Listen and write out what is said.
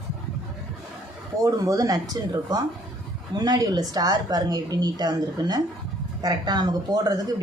போடும்போது நச்சுன்னு இருக்கும். முன்னாடி உள்ள ஸ்டார் பாருங்கள் எப்படி நீட்டாக வந்திருக்குன்னு. கரெக்டாக நமக்கு போடுறதுக்கு.